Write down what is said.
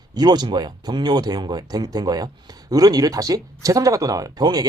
이루어진 거예요. 경료된 된 거예요. 을은 이를 다시 제3자가 또 나와요. 병에게.